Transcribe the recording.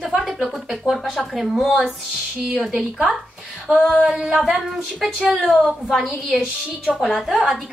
Foarte plăcut pe corp, așa cremos și delicat. L-aveam și pe cel cu vanilie și ciocolată, adică